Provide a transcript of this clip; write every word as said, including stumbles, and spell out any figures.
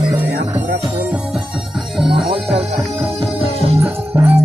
यहाँ पूरा फुल माहौल चल रहा है।